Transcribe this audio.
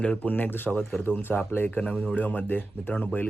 मंडळी, पुन्हा एकदा स्वागत करतो तुमचं आपल्या एका नवीन व्हिडिओमध्ये. मित्रांनो, बैल.